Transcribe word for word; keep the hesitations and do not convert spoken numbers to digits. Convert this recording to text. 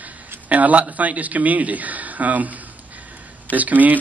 And I'd like to thank this community. Um, this community.